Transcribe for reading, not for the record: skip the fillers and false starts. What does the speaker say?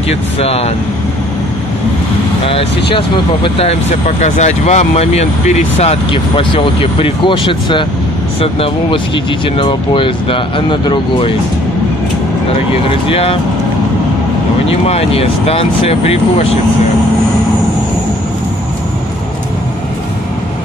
Кицан. Сейчас мы попытаемся показать вам момент пересадки в поселке Прикошица с одного восхитительного поезда на другой. Дорогие друзья, внимание, станция Прикошица.